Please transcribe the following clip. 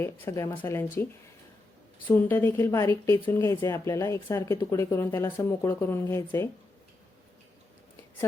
सगळ्या मसाल्यांची. सुंठ देखील बारीक टेचून घ्यायचं आहे आपल्याला, एकसारखे तुकडे करून त्याला असं मोकळं करून घ्यायचं आहे.